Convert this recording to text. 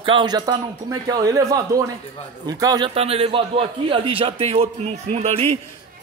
O carro já tá no, como é que é? O elevador, né? Elevador. O carro já tá no elevador aqui, ali já tem outro no fundo ali.